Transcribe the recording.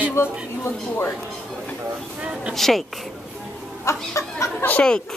You look bored. Shake. Shake.